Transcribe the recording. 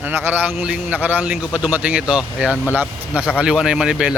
Nakaraang linggo pa dumating ito. Ayan, malapit, nasa kaliwa na yung manibela.